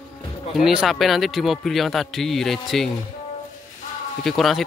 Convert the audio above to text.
Ini sapi nanti di mobil yang tadi rejing. Iki kurang.